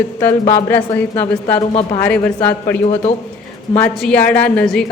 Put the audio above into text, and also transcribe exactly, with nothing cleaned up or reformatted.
ચિત્તલ, બાબરા સહિતના વિસ્તારોમાં ભારે વરસાદ પડ્યો હતો. માચિયાળા નજીક.